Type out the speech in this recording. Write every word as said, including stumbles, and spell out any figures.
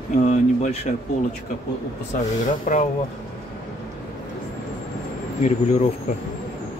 Небольшая полочка у пассажира правого. Регулировка.